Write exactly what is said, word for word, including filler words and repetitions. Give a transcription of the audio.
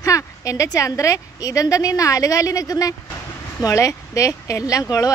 ഹാ, എന്റെ ചന്ദ്രേ, ഇതെന്താ നീ നാലുകാലി നിൽക്കുന്നേ? മോളെ, ദേ എല്ലാം കുളവാ.